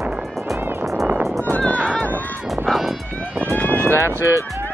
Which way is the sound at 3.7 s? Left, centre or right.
Right.